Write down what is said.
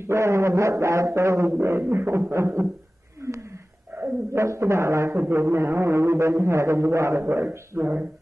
We had an upright folding bed going. Just about like we did now, only we didn't have any waterworks nor.